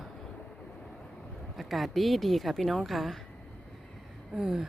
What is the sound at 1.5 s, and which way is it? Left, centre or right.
A woman's voice, centre.